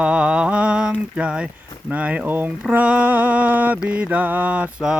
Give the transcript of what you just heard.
างใจในองค์พระบิดาส